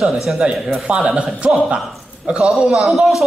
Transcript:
社呢，现在也是发展的很壮大。啊，可不嘛。不光说。